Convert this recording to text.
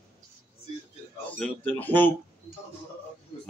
سيرة الحب.